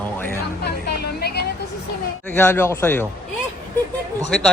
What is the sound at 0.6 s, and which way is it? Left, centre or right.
Vehicle, left.